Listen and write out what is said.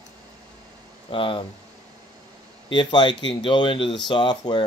If I can go into the software,